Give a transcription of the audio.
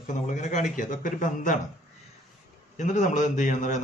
ഒക്കെ നമ്മളിങ്ങനെ കാണിക്കുക. അതൊക്കെ ഒരു ബന്ധമാണ്. എന്നിട്ട് നമ്മൾ എന്ത് ചെയ്യണം എന്ന് പറയാം.